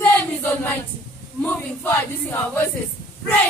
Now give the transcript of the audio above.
Name is Almighty. Moving forward using our voices. Pray.